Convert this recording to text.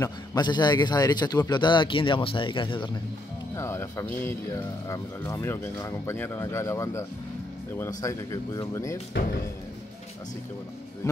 Más allá de que esa derecha estuvo explotada, ¿a quién le vamos a dedicar este torneo? No, a la familia, a los amigos que nos acompañaron acá a la banda de Buenos Aires que pudieron venir. Así que bueno.